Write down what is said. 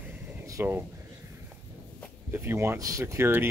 So if you want security